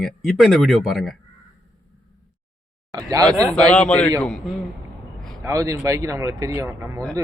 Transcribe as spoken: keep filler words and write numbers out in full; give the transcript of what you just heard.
இப்போ இந்த வீடியோ பாருங்க. ஜாவதீன் பாய்க்கு தெரியும். ஜாவதீன் பாய்க்கு நம்மளுக்கு தெரியும். நம்ம வந்து.